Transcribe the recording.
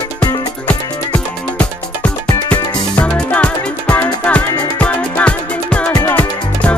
Summertime is party time and party time is not.